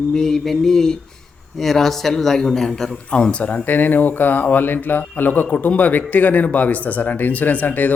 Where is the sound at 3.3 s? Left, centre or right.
Left.